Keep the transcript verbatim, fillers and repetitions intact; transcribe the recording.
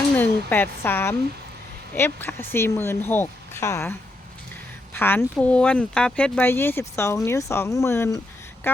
หนึ่งแปดสาม F ค่ะสี่หมื่นหกค่ะ ผานพวน ตาเพชรใบยี่สิบสองนิ้วสองหมื่น